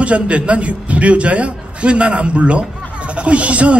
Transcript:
효자인데 난 불효자야? 왜 난 안 불러? 그거 이상한.